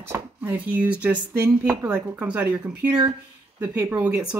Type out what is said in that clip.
And if you use just thin paper, like what comes out of your computer, the paper will get so